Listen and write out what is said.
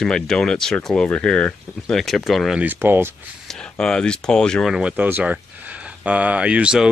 My donut circle over here. I kept going around these poles. These poles, you're wondering what those are. I use those.